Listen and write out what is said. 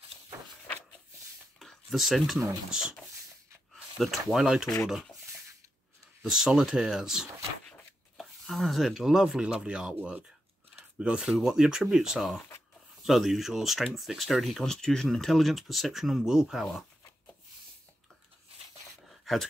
The Sentinels, the Twilight Order, the Solitaires. As I said, lovely, lovely artwork. We go through what the attributes are. So the usual strength, dexterity, constitution, intelligence, perception, and willpower. How to